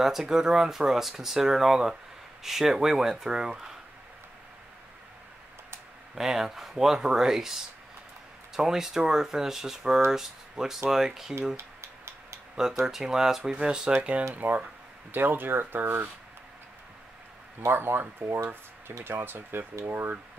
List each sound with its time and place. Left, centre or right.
0.0 s speech: centre
6.1 s speech: centre
8.5 s speech: centre
11.5 s a sound: right
12.8 s speech: centre
13.4 s speech: centre
14.3 s speech: right
17.6 s speech: right